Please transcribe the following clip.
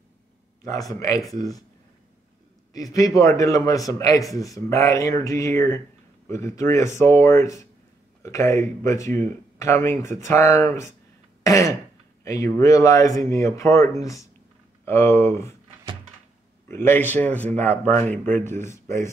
Not some exes. These people are dealing with some exes, some bad energy here with the Three of Swords. Okay, but you coming to terms and you realizing the importance of relations and not burning bridges, basically.